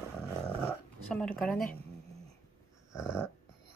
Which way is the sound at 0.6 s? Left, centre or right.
Centre.